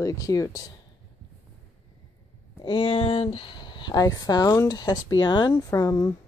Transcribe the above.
Really cute. And I found Hespeon from